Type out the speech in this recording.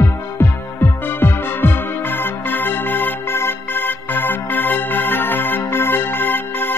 (no speech)